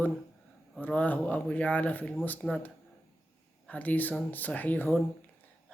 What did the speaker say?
رواه أبو يعلى في المسند، حديث صحيح.